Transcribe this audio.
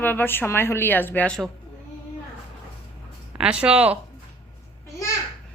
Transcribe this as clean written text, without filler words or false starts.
বাবার সময় হলেই আসবে, আসো আসো।